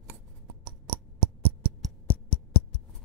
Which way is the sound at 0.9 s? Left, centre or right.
Right.